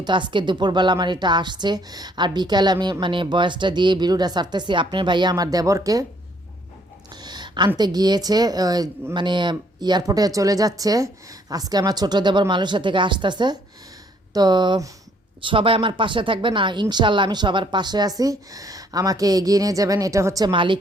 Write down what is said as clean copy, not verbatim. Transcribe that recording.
তো আজকে দুপুরবেলা আমার এটা আসছে, আর বিকাল আমি মানে বয়সটা দিয়ে বিরুটা ছাড়তেছি। আপনার ভাইয়া আমার দেবরকে আনতে গিয়েছে, মানে এয়ারপোর্টে চলে যাচ্ছে। আজকে আমার ছোটো দেবর মালয়েশিয়া থেকে আসতেছে। তো সবাই আমার পাশে থাকবেন, ইনশাল্লাহ আমি সবার পাশে আছি, আমাকে এগিয়ে নিয়ে যাবেন। এটা হচ্ছে মালিক।